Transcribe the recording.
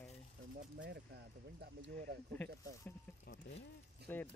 ទៅមាត់មេរខាទៅវិញដាក់មកយួរដល់គ្រប់ចិត្តទៅ អត់ទេ។ ទេ។